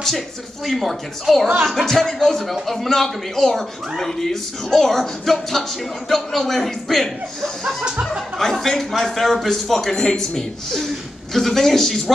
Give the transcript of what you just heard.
Chicks at flea markets, or the Teddy Roosevelt of monogamy, or ladies, or don't touch him, you don't know where he's been. I think my therapist fucking hates me. Because the thing is, she's right.